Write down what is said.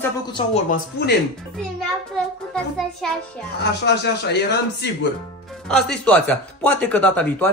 Ți-a plăcut shawarma? Spune-mi! Mi-a plăcut asta și așa. Așa, așa, așa, eram sigur. Asta e situația. Poate că data viitoare.